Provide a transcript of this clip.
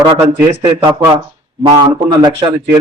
పోరాటం చేస్తే తప్ప మా అనుకున్న లక్ష్యాన్ని.